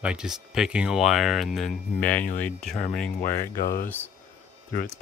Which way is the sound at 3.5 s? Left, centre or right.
Left.